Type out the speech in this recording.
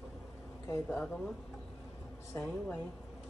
Okay, the other one, same way.